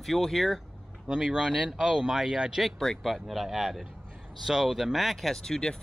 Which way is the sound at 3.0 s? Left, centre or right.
Centre.